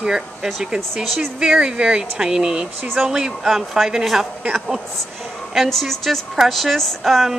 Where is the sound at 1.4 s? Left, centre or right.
Centre.